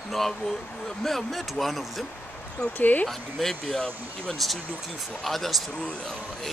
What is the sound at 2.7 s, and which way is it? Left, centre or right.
Speech, left.